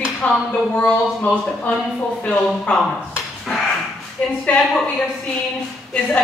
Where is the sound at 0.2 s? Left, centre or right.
Centre.